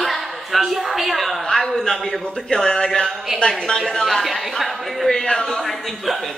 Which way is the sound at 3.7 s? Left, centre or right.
Left.